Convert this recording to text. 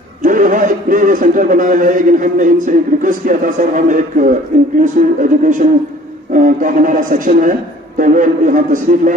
जो यहाँ एक play way centre बनाया है, लेकिन हमने इनसे एक रिक्वेस्ट किया था, सर, हम एक इंक्लूसिव एजुकेशन का हमारा सेक्शन है, तो वो यहाँ तशरीफ लाए।